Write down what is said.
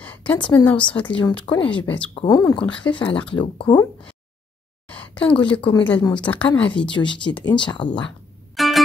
كنتمنى وصفه اليوم تكون عجبتكم ونكون خفيفة على قلوبكم. كنقول لكم إلى الملتقى مع فيديو جديد ان شاء الله.